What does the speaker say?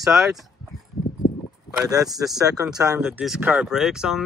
Side, but that's the second time that this car breaks on